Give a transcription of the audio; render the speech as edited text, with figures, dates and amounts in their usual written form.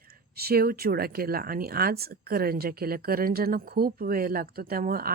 शेव चिवडा केला आणि आज करंज्या केल्या. करंज्यांना खूप वेळ लागतो, त्यामुळे.